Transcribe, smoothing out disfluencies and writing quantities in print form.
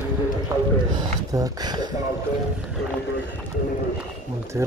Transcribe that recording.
Так. Монтер.